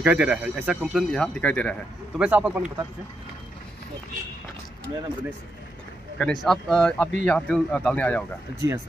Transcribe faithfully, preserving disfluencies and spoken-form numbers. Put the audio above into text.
दिखाई दे रहा है, ऐसा कंप्लेन यहाँ दिखाई दे रहा है। तो वैसे आप अपना बता दीजिए। मेरा नाम गणेश। गणेश, आप आप भी यहाँ तेल डालने आया होगा? जी हाँ सर।